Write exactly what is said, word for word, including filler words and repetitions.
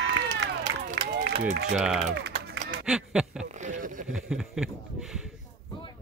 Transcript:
Good job.